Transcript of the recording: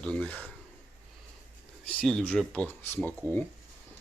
До них. Сіль вже по смаку.